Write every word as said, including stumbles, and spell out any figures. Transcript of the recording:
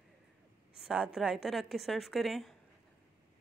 साथ रायता रख के सर्व करें।